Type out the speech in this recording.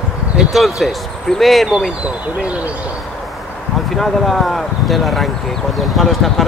Entonces, primer momento. Al final del arranque, cuando el palo está parado.